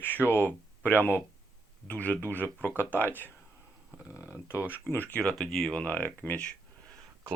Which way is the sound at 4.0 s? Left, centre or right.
Right.